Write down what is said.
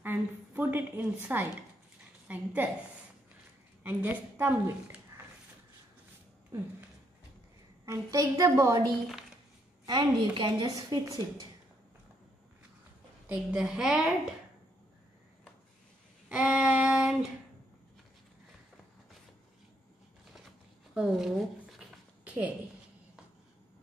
And put it inside like this and just thumb it. And take the body and you can just fix it. Take the head and okay.